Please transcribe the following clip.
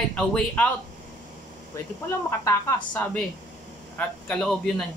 A way out. Pwede pala makatakas, sabi. At kaloob yun ng